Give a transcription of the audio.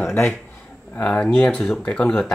Ở đây như em sử dụng cái con G8.